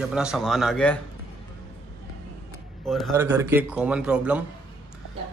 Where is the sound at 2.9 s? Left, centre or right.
Centre.